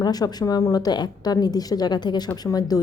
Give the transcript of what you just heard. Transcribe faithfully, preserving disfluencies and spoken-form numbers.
আমরা সবসময় মূলত একটা নির্দিষ্ট জায়গা থেকে সবসময় দই।